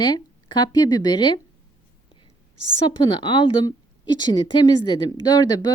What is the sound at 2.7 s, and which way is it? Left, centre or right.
A woman's voice, centre.